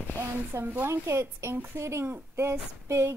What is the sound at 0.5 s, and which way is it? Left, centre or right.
A woman's voice, right.